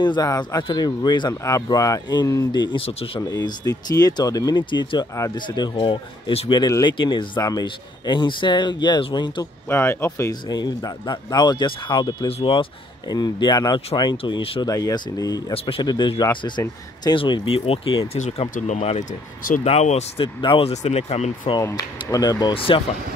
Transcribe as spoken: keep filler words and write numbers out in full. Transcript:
That has actually raised an eyebrow in the institution is the theater, the mini theater at the City Hall is really leaking, is damaged. And he said, yes, when he took uh, office, and that, that, that was just how the place was. And they are now trying to ensure that, yes, in the especially this dry season, things will be okay and things will come to normality. So that was the, that was the statement coming from Honorable Siafa.